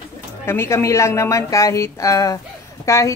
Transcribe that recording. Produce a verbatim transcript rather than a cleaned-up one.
Kami-kami lang naman kahit uh, kahit.